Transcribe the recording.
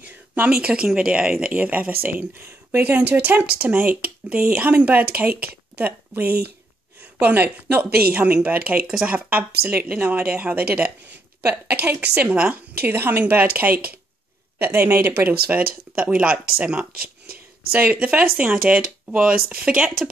Mummy cooking video that you've ever seen. We're going to attempt to make the hummingbird cake that we... Well, no, not the hummingbird cake, because I have absolutely no idea how they did it. But a cake similar to the hummingbird cake that they made at Briddlesford that we liked so much. So the first thing I did was forget to